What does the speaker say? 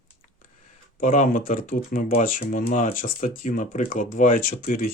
Параметр тут ми бачимо на частоті, наприклад, 2,4.